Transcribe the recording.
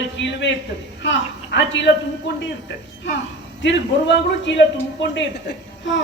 ಚೀಲವೇ ಇರ್ತದೆ. ಆ ಚೀಲ ತುಂಬಿಕೊಂಡೇ ಇರ್ತದೆ. ತಿರುಗಿ ಬರುವಾಗಲೂ ಚೀಲ ತುಂಬಿಕೊಂಡೇ ಇರ್ತದೆ.